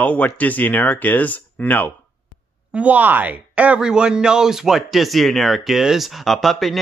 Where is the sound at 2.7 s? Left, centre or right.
Right.